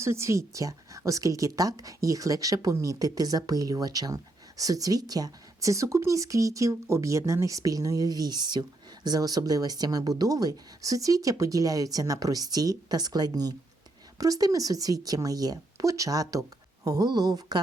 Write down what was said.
Суцвіття, оскільки так їх легше помітити запилювачам. Суцвіття – це сукупність квітів, об'єднаних спільною віссю. За особливостями будови суцвіття поділяються на прості та складні. Простими суцвіттями є початок, головка.